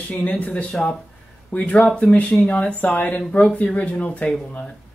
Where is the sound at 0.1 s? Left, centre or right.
Left.